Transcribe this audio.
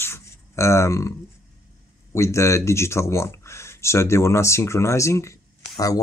with the digital one. So they were not synchronizing. I